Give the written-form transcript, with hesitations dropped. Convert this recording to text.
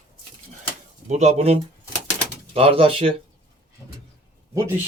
Bu da bunun kardeşi. Bu dişi.